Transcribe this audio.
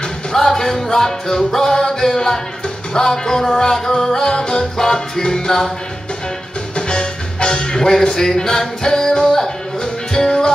Rock and rock till broad daylight. Rock gonna rock around the clock tonight. When it's 8, 9, 10, 11, 2.